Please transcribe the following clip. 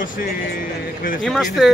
Είμαστε.